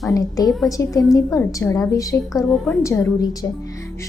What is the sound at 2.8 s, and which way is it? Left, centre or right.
Speech, centre.